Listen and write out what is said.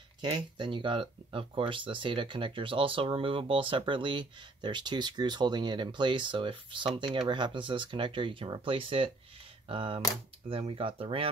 Okay, then you got, of course, the SATA connector is also removable separately. There's two screws holding it in place, so if something ever happens to this connector, you can replace it. Then we got the RAM.